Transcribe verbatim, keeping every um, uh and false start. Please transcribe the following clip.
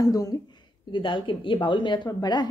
दूंगी, क्योंकि दाल के ये बाउल मेरा थोड़ा बड़ा है।